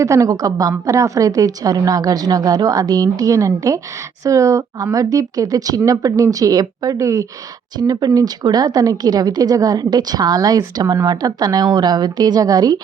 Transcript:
తనకు ఒక bumper offer అయితే ఇచ్చారు నాగార్జున గారు. అదేంటి అని అంటే, సో అమర్దీప్కి అయితే చిన్నప్పటి నుంచి కూడా తనకి రవితేజ గారు అంటే చాలా ఇష్టం అనమాట. తను రవితేజ గారి.